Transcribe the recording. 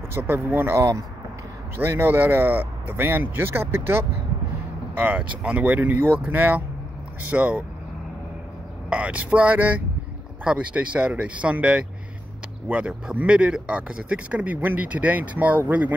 What's up, everyone? Just letting you know that the van just got picked up. It's on the way to New York now. So it's Friday. I'll probably stay Saturday, Sunday, weather permitted, because I think it's going to be windy today and tomorrow, really windy.